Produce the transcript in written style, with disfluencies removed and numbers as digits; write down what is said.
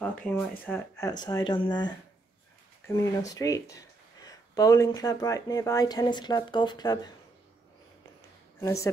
Parking right outside on the communal street. Bowling club right nearby, tennis club, golf club. And as I said